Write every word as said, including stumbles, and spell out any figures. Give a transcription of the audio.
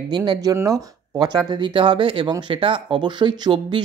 একদিনের জন্য পচাতে দিতে হবে এবং সেটা অবশ্যই চব্বিশ।